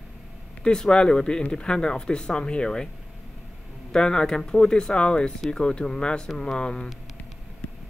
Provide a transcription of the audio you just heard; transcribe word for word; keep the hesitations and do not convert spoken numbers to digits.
This value will be independent of this sum here, right? Then I can pull this out is equal to maximum.